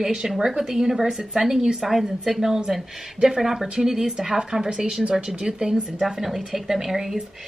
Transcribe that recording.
Work with the universe. It's sending you signs and signals and different opportunities to have conversations or to do things, and definitely take them, Aries.